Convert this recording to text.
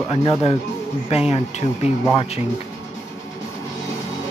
Another band to be watching.